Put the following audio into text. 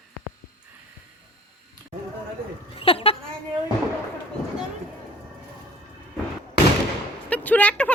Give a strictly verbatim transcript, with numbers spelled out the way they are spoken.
ছুড়ে একটা।